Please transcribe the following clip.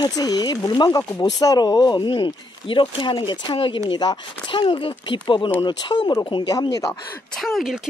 하지. 물만 갖고 못 살아. 이렇게 하는 게 창흑입니다. 창흑 비법은 오늘 처음으로 공개합니다. 창흑 이렇게.